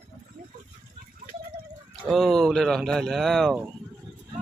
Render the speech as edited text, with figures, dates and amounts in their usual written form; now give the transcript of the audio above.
Oh, boleh dah, ได้แล้ว.